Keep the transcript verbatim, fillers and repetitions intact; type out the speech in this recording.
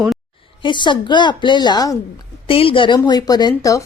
हे सगळं आपल्याला तेल गरम होईपर्यंत.